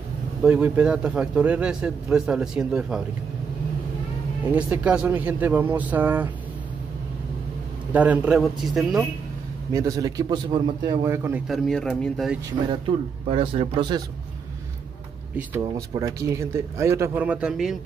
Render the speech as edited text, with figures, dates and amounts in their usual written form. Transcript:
Doy Wipe Data Factory Reset, restableciendo de fábrica. En este caso, mi gente, vamos a dar en Reboot System No. Mientras el equipo se formatea, voy a conectar mi herramienta de Chimera Tool para hacer el proceso. Listo, vamos por aquí, mi gente. Hay otra forma también.